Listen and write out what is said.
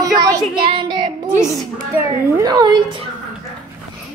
If you're watching it this night.